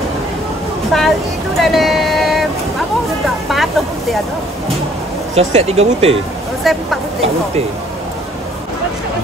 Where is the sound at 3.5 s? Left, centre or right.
Centre.